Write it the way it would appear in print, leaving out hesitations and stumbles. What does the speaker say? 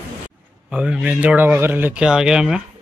अभी मेंदूवड़ा वगैरह लेके आ गया मैं।